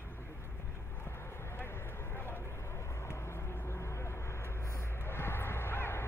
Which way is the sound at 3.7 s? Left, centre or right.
Left.